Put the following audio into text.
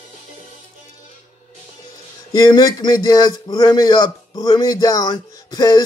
You make me dance, bring me up, bring me down, play.